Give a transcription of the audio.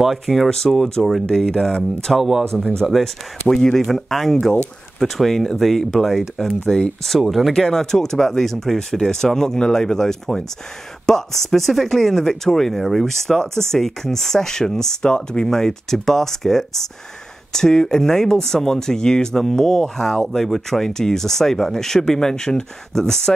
Viking era swords, or indeed talwars and things like this, where you leave an angle between the blade and the sword. And again, I've talked about these in previous videos, so I'm not going to labour those points. But specifically in the Victorian era, we start to see concessions start to be made to baskets to enable someone to use them more how they were trained to use a sabre. And it should be mentioned that the